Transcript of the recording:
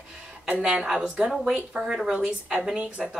And then I was gonna wait for her to release Ebony because I thought